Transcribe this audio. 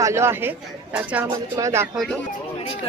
आलो आहे, त्याच्यामध्ये तुम्हाला दाखवतो. आणि.